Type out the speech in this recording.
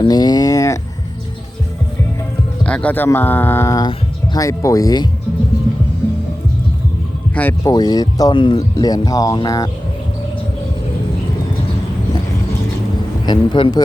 วันนี้ แอดก็จะมาให้ปุ๋ย ต้นเหรียญทองนะ เห็นเพื่อน